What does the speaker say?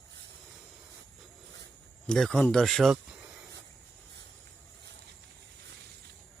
দেখুন দর্শক।